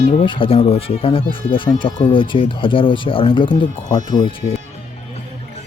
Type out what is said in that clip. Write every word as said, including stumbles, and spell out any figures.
সুন্দরভাবে সাজানো রয়েছে। এখানে দেখো সুদর্শন চক্র রয়েছে, ধ্বজা রয়েছে, আর অনেকগুলো কিন্তু ঘট রয়েছে।